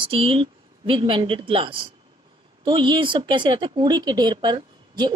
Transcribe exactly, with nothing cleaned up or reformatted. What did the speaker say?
Steel with mended glass. तो ये सब कैसे रहता है, कूड़े के ढेर पर ये।